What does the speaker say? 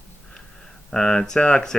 Ця акція.